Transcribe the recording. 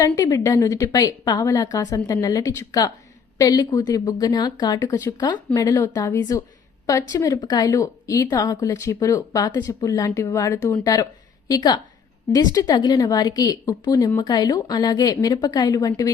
చంటి బిడ్డ నుదుటిపై పావలా కాసంత నల్లటి చుక్క, పెళ్లి కూతురి బుగ్గన కాటుక చుక్క, మెడలో తావీజు, పచ్చిమిరపకాయలు, ఈత ఆకుల చీపురు, పాత చెప్పులు లాంటివి వాడుతూ ఉంటారు. ఇక దిష్టి తగిలిన వారికి ఉప్పు, నిమ్మకాయలు, అలాగే మిరపకాయలు వంటివి.